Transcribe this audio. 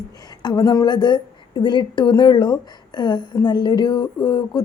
അപ്പോൾ നമ്മളത് ഇതിലിട്ടു എന്നേ ഉള്ളൂ. നല്ലൊരു.